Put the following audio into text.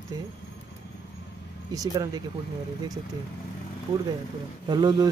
हैं। इसी कारण देखिए फूटने वाली, देख सकते हैं फूट गया पूरा। हेलो।